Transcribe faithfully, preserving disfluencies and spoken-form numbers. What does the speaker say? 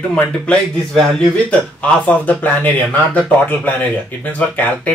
To multiply this value with half of the plan area, not the total plan area. It means for calculating.